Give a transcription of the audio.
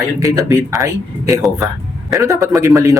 Ayon kay David ay Jehovah. Pero dapat maging malinaw.